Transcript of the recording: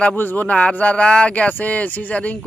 বুঝবো না। আর যারা গেছে সিজারিং।